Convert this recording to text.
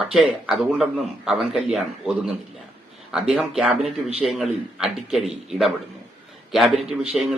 പക്ഷേ അതുകൊണ്ടൊന്നും പവൻ കല്യാൺ ഒതുങ്ങുന്നില്ല. അദ്ദേഹം ക്യാബിനറ്റ് വിഷയങ്ങളിൽ അടിക്കടി ഇടപെടുന്നു. ക്യാബിനറ്റ് വിഷയങ്ങളിൽ.